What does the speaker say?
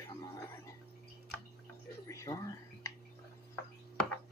Come on. There we are.